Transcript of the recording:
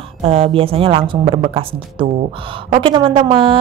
biasanya langsung berbekas gitu. Oke teman-teman.